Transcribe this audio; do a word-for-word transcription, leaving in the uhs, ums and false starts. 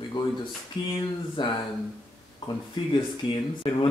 We go into skins and configure skins. And we want